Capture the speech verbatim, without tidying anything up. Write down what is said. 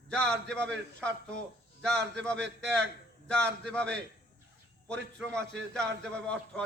যার যেভাবে স্বার্থ, যার যেভাবে ত্যাগ, যার যেভাবে পরিশ্রম আছে, যার যেভাবে অর্থ।